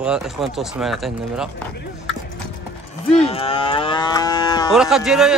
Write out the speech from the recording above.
اخوان تواصلوا معنا، عطينا النمرة. زين. ورقة ديالها.